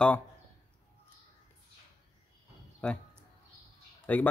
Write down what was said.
To. Đây. Đây.